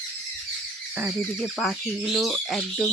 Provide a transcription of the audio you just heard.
আর এদিকে পাখিগুলো একদম।